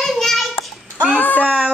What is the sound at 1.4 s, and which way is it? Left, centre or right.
Music, right.